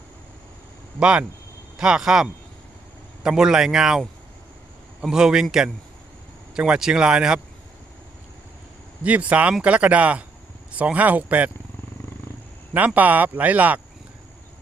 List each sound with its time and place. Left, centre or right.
0.9 s speech: centre
5.0 s speech: centre
9.0 s speech: centre
12.7 s speech: right